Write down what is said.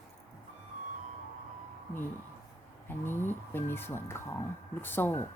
นี่ อันนี้เป็นในส่วนของลูกโซ่